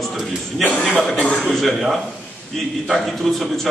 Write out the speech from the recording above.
40. Nie, nie ma takiego spojrzenia i taki trud sobie trzeba.